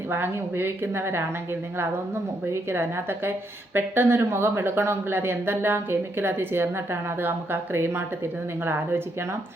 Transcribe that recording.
വാങ്ങി ഉപയോഗിക്കുന്നവരാണെങ്കിൽ നിങ്ങൾ അതൊന്നും ഉപയോഗിക്കരുത്. അതിനകത്തൊക്കെ പെട്ടെന്നൊരു മുഖം വെളുക്കണമെങ്കിൽ അത് എന്തെല്ലാം കെമിക്കൽ അത് ചേർന്നിട്ടാണ് അത് നമുക്ക് ആ ക്രീമായിട്ട് തരുന്നത് നിങ്ങൾ ആലോചിക്കണം.